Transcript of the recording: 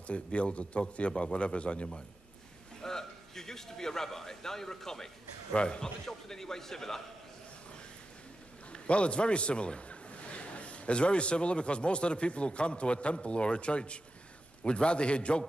To be able to talk to you about whatever's on your mind. You used to be a rabbi, now you're a comic. Right. Are the jobs in any way similar? Well, it's very similar. It's very similar because most of the people who come to a temple or a church would rather hear jokes.